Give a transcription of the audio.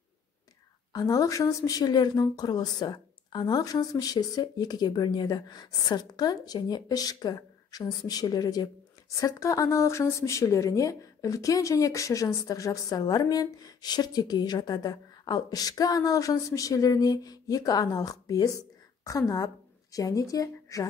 Аналық жыныс мүшелерінің құрылысы. Аналық жыныс мүшесі екіге бөлінеді: сыртқы және ішкі жыныс мүшелері деп. Сыртқы аналық жыныс мүшелеріне үлкен және кіші жыныстық жапсарлар мен шіртекей жатады. Ал ішкі аналық жыныс мүшелеріне екі аналық без, қынап және де.